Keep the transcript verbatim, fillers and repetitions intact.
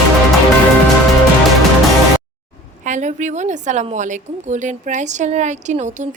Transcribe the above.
Hello everyone, আসসালামু আলাইকুম। Golden price চ্যানেলের আরেকটি নতুন।